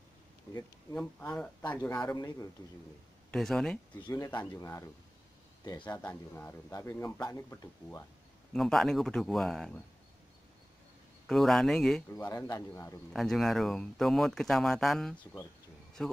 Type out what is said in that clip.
Nggih, Tanjung Arum niku dusune. Desane? Dusune Tanjung Arum. Desa Tanjung Arum, tapi Ngemplak niku pedukuhan. Ngemplak niku pedukuhan. Kelurahane nggih? Kelurahan Tanjung Arum. Tanjung Arum. Tumut Kecamatan Sukorejo.